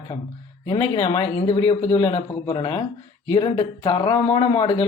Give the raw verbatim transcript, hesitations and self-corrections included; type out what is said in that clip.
வணக்கம். இன்றைக்கி நாம இந்த வீடியோ பதிவில் என்ன பார்க்க போகிறோன்னா, இரண்டு தரமான மாடுகள்.